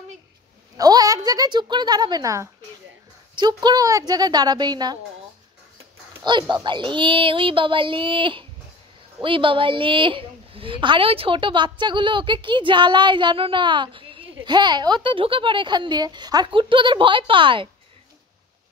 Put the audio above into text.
ও এক জায়গায় চুপ করে দাঁড়াবে না, চুপ করে ও এক জায়গায় দাঁড়াবেই না। ওই বাবালে, ওই বাবালে, ওই বাবালে। আরে ওই ছোট বাচ্চাগুলো ওকে কি জ্বালায় জানো না? হ্যাঁ, ও তো ঢুকে পড়ে এখান দিয়ে, আর কুট্টু ওদের ভয় পায়।